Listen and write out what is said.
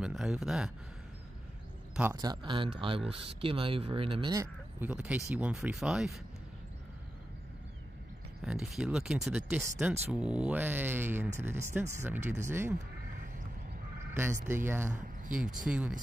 Over there, parked up, and I will skim over in a minute. We've got the KC-135, and if you look into the distance, way into the distance, let me do the zoom, there's the U-2 with its